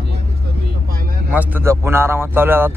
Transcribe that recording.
मस्त जपून आरामात चालू आहे आता.